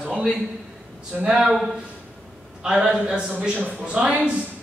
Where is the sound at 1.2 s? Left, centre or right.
Centre.